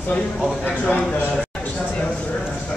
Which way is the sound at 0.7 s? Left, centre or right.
Left.